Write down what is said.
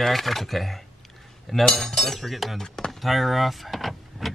Jack, that's okay. Another, that's for getting the tire off.